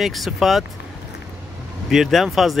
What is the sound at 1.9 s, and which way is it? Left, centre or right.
Speech, centre.